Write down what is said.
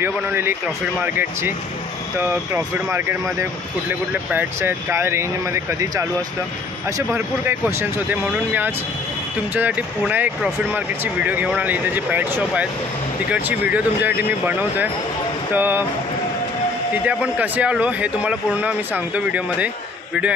Video बनवलेली Crawford मार्केटची. तर Crawford मार्केटमध्ये कुठले कुठले पॅट्स आहेत, काय रेंजमध्ये, कधी चालू असतं, असे भरपूर काही क्वेश्चन्स होते. म्हणून मी आज तुमच्यासाठी पुन्हा एक क्रॉफर्ड मार्केटची व्हिडिओ घेऊन आले. इथे जे पॅट शॉप आहेत तिकडची व्हिडिओ तुमच्यासाठी मी बनवतो आहे. तर तिथे आपण कसे आलो हे तुम्हाला पूर्ण मी सांगतो व्हिडिओमध्ये. व्हिडिओ.